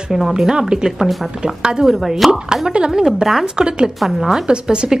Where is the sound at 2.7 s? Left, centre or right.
Right.